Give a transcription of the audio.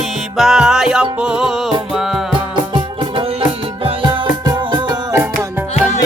হইবাই অপমান। হইবাই অপমান। তুমি।